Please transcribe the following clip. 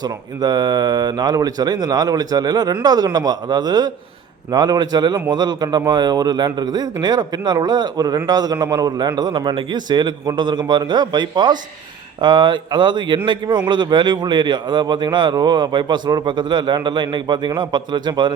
இந்த நாலு வழிச்சாலை, இந்த நாலு வழிச்சாலையில் ரெண்டாவது கண்டமாக, அதாவது நாலு வழிச்சாலையில் முதல் கண்டமாக ஒரு லேண்ட் இருக்குது. இதுக்கு நேராக பின்னால் உள்ள ஒரு ரெண்டாவது கண்டமான ஒரு லேண்டை தான் நம்ம இன்றைக்கி சேலுக்கு கொண்டு வந்திருக்கோம் பாருங்கள். பைபாஸ், அதாவது என்றைக்குமே உங்களுக்கு வேல்யூபுள் ஏரியா. அதாவது பார்த்தீங்கன்னா பைபாஸ் ரோடு பக்கத்தில் லேண்டெல்லாம் இன்றைக்கி பார்த்தீங்கன்னா 10 லட்சம் 15.